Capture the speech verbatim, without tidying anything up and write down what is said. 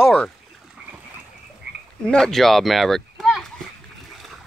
Hour. Nut job, Maverick.